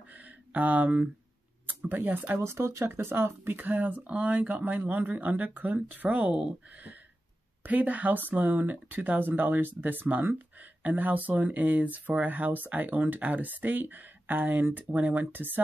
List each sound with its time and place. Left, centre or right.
0.1 s a sound: right
1.9 s speech: right
2.3 s speech: right
2.8 s speech: right
7.6 s speech: right